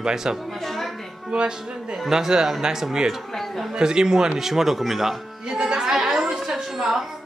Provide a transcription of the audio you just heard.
Buy some. Why shouldn't they? Why shouldn't they? Nice and weird. Because Imu and Shuma don't come in that. Yeah, that's I always tell Shuma off.